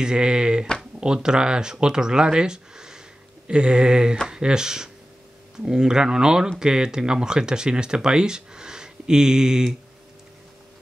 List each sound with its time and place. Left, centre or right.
0.0 s speech: centre